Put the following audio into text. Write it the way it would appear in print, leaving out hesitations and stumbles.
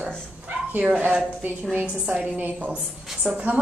Here at the Humane Society Naples. So come